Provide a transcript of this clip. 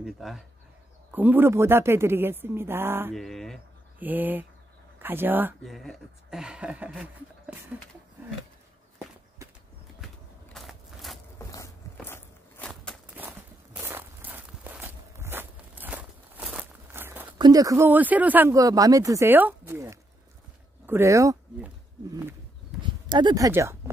공부로 보답해 드리겠습니다. 예. 예. 가죠. 예. 근데 그거 옷 새로 산 거 마음에 드세요? 예. 그래요? 예. 따뜻하죠?